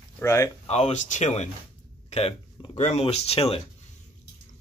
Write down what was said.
Right? I was chilling. Okay? My grandma was chilling.